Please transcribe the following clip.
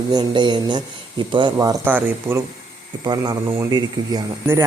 സാധ്യതയുണ്ട് എന്ന് ഇപ്പോൾ വാർത്താ അറിയിപ്പുകൾ ഇപ്പോൾ നടന്നുകൊണ്ടിരിക്കുകയാണ്. ഇന്ന്.